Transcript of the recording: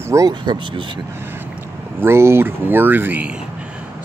Road worthy.